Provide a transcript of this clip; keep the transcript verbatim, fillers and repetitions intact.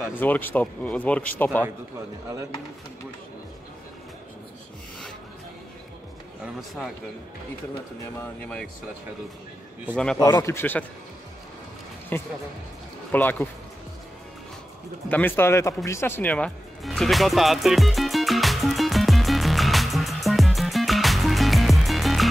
Z workshop, z workshopa. Tak, dokładnie, ale... Ale masakra. Internetu nie ma, nie ma jak strzelać headów. Pozamiatane. O, Roki przyszedł. Polaków. Tam jest toaleta publiczna, czy nie ma? Czy tylko ta? Tylko...